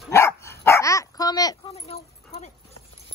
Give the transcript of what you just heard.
Ah, Comet. Comet, no, Comet.